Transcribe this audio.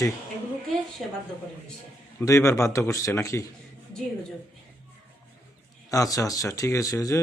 এগুলোকে সে বাধ্য করে দিছে। দুইবার বাধ্য করছে নাকি? জি হুজুর। আচ্ছা আচ্ছা, ঠিক আছে।